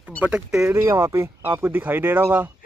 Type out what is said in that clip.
बतख तैर रही है वहाँ पे, आपको दिखाई दे रहा होगा।